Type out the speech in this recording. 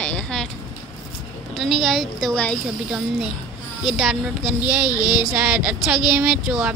आएगा शायद, पता नहीं गाइस। तो गाइस अभी तो हमने ये डाउनलोड कर लिया है, ये शायद अच्छा गेम है, तो आप।